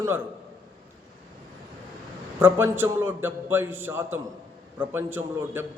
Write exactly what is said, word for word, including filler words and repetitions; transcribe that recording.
ఉన్నారు. ప్రపంచంలో డెబ్బై శాతం ప్రపంచంలో డెబ్బై.